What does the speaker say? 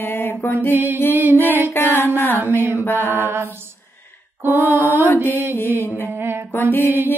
Κοντή γυναίκα να μην πας. Κοντή γυναίκα, κοντή.